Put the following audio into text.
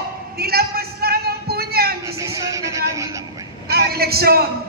Nilabas lamang po niya ang desisyon ng aming eleksyon.